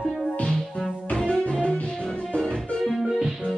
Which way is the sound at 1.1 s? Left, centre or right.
Left.